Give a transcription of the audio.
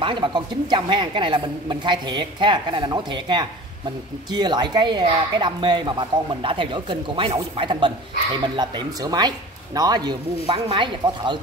Bán cho bà con 900 ha. Cái này là mình khai thiệt ha, cái này là nói thiệt ha. Mình chia lại cái đam mê mà bà con mình đã theo dõi kênh của máy nổ Nhật Bãi Thanh Bình, thì mình là tiệm sửa máy, nó vừa buôn bán máy và có thợ.